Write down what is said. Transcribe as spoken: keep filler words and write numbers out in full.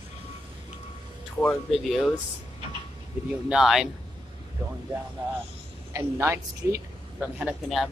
Tour videos, video nine, going down uh, N ninth Street from Hennepin Avenue.